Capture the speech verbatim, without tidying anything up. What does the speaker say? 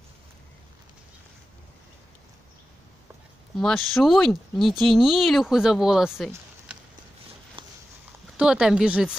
Машунь, не тяни Илюху за волосы. Кто там бежит?